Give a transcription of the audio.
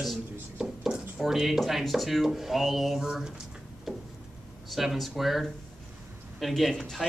48 times 2 all over 7 squared. And again, if you type